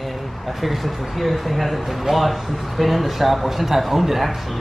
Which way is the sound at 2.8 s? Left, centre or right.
Centre.